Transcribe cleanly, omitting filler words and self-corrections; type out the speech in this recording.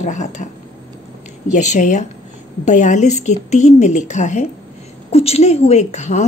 रहा था। यशायाह 42:3 में लिखा है, कुचले हुए घाव।